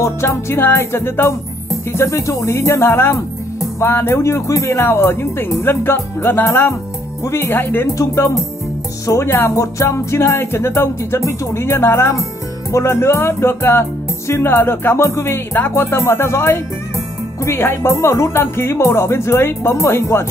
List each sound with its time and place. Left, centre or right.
0.0 s music: left
8.0 s music: left